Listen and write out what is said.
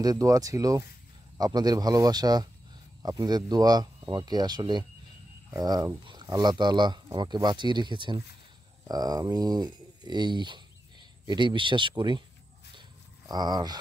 আপনাদের দোয়া ছিল, আপনাদের ভালোবাসা, আপনাদের দোয়া আমাকে আসলে আল্লাহ তাআলা আমাকে বাঁচিয়ে রেখেছেন। আমি এটাই বিশ্বাস করি। আর।